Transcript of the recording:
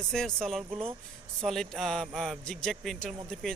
সালোয়ারগুলো solid zigzag প্রিন্টের মধ্যে পেয়ে।